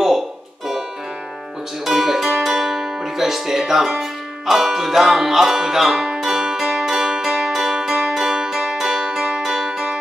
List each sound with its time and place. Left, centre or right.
1.9 s music: centre
9.7 s music: centre